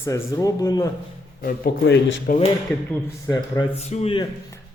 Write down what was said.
Все зроблено, поклеєні шпалерки, тут все працює.